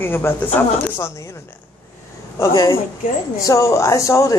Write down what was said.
About this. I put this on the internet. Okay. Oh my goodness. So I sold it.